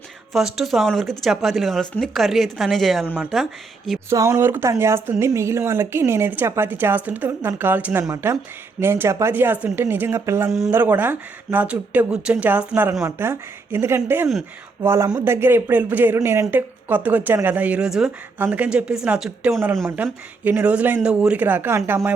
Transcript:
First స్వాముల వరకు అయితే చపాతీలు కాలుస్తుంది, కర్రీ అయితే తనే చేయాలన్నమాట. ఈ స్వాముల వరకు తను చేస్తుంది, మిగిలిన వాళ్ళకి నేనైతే చపాతీ చేస్తుంటే తను కాల్చిందనమాట. నేను చపాతీ చేస్తుంటే నిజంగా పిల్లలందరూ కూడా నా చుట్టే కూర్చొని చేస్తున్నారనమాట. ఎందుకంటే వాళ్ళ అమ్మ దగ్గర ఎప్పుడు హెల్ప్ చేయరు, నేనంటే కొత్తగా వచ్చాను కదా ఈరోజు, అందుకని చెప్పేసి నా చుట్టే ఉన్నారనమాట. ఎన్ని రోజులైందో ఊరికి రాక, అంటే అమ్మాయి.